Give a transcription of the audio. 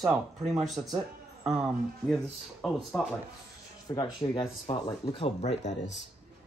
So, pretty much that's it. We have this, oh, spotlight. Forgot to show you guys the spotlight. Look how bright that is.